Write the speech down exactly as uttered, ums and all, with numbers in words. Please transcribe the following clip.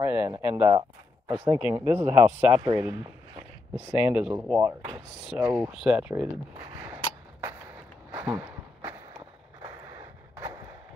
Right in, and uh, I was thinking, this is how saturated the sand is with water. It's so saturated. Hmm.